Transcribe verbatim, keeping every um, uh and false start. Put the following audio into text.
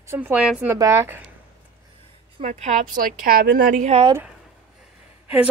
Some plants in the back. My pap's like cabin that he had. His